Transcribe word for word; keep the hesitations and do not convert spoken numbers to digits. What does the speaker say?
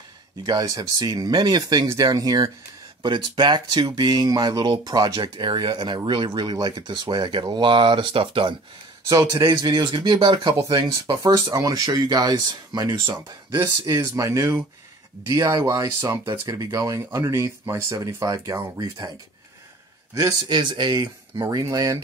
You guys have seen many of things down here, but it's back to being my little project area, and I really, really like it this way. I get a lot of stuff done. So today's video is gonna be about a couple things, but first I wanna show you guys my new sump. This is my new D I Y sump that's gonna be going underneath my seventy-five gallon reef tank. This is a Marineland.